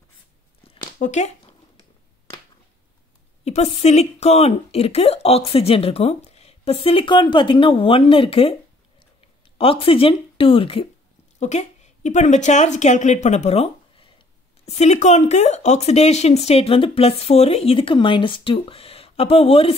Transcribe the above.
Okay, இப்போ silicon இருக்குது, oxygen இருக்கும். இப்போ சிலிக்கான் பார்த்தீங்கன்னா 1 இருக்குது, ஆக்சிஜன் 2 இருக்குது. ஓகே, இப்போ நம்ம சார்ஜ் கால்குலேட் பண்ண போகிறோம். சிலிக்கானுக்கு ஆக்சிடேஷன் ஸ்டேட் வந்து +4, இதுக்கு -2. அப்போ ஒரு